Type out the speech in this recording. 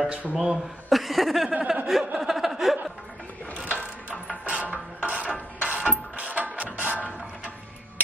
For mom.